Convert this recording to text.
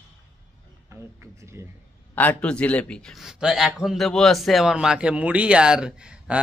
আর একটু জিলেপি। তো এখন দেবো আছে আমার মাকে মুড়ি আর।